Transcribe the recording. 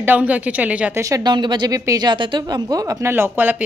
Down करके चले जाते हैं। शट डाउन के बाद जब ये पेज आता है तो हमको अपना लॉक वाला पेज।